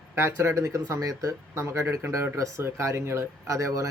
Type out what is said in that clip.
ബാച്ചിലറായിട്ട് നിൽക്കുന്ന സമയത്ത് നമുക്കായിട്ട് എടുക്കേണ്ട ഡ്രസ്സ് കാര്യങ്ങൾ, അതേപോലെ.